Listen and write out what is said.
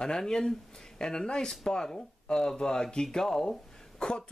An onion, and a nice bottle of Guigal Coteaux